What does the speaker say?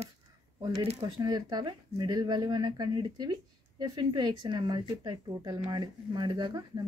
Already question ಇರ್ತವೆ. Middle ವ್ಯಾಲ್ಯೂವನ್ನು ಕಂಡುಹಿಡಿತೀವಿ. F into ಎಕ್ಸನ್ನು multiply total ಮಾಡಿದಾಗ ನಮಗೆ.